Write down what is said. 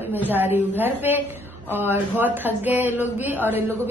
मैं जा रही हूँ घर पे और बहुत थक गए ये लोग भी और इन लोगों को।